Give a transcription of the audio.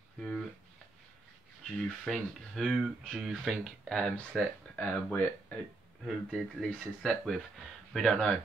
Who do you think slept with? Who did Lisa slept with? We don't know.